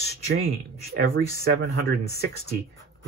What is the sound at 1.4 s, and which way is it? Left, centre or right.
Speech, right.